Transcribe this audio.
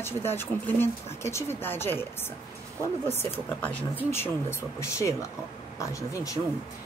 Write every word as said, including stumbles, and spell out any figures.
Atividade complementar. Que atividade é essa? Quando você for para a página vinte e um da sua apostila, ó, página vinte e um,